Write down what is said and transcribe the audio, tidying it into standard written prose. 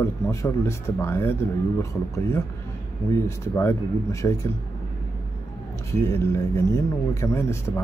ال 12 لاستبعاد العيوب الخلقية واستبعاد وجود مشاكل في الجنين، وكمان استبعاد.